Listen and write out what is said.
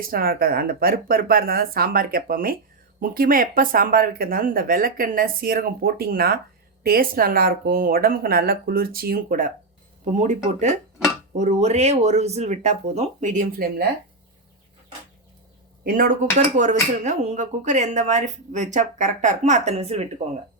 நல்லா இருக்காது. அந்த பருப்பு பருப்பாக இருந்தால் தான் சாம்பாருக்கு எப்போவுமே முக்கியமாக எப்போ சாம்பார் வைக்கிறதாலும் இந்த விளக்கெண்ணெய் சீரகம் போட்டிங்கன்னா டேஸ்ட் நல்லாயிருக்கும், உடம்புக்கு நல்லா குளிர்ச்சியும் கூட. இப்போ மூடி போட்டு ஒரே ஒரு விசில் விட்டால் போதும் மீடியம் ஃப்ளேமில். என்னோடய குக்கருக்கு ஒரு விசிலுங்க. உங்கள் குக்கர் எந்த மாதிரி வச்சா கரெக்டாக இருக்குமோ அத்தனை விசில் விட்டுக்கோங்க.